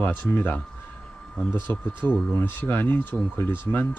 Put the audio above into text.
줍니다. 언더소프트 올라오는 시간이 조금 걸리지만.